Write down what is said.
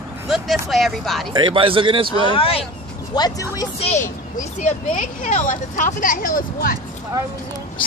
Look this way, everybody. Everybody's looking this way. All right. What do we see? We see a big hill. At the top of that hill is what? The Art Museum.